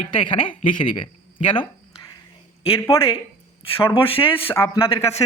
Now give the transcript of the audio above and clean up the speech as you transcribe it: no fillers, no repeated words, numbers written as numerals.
এখানে লিখে দিবে, গেল। এরপরে সর্বশেষ আপনাদের কাছে।